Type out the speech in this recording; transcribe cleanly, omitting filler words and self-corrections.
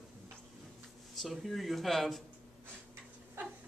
So here you have